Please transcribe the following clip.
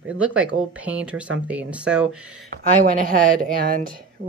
It looked like old paint or something. So I went ahead and